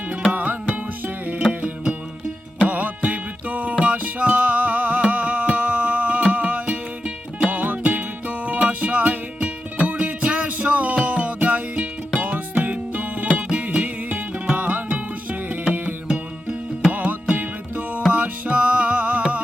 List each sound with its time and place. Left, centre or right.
0.3 s music: right
1.6 s music: right
16.0 s music: right